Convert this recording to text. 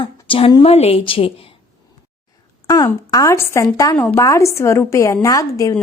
જન્મ લે છે. આમ આઠ સંતાનો બાળ સ્વરૂપે નાગદેવના.